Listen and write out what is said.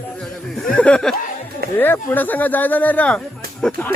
ए, पुढे संग जायचं नाही ना.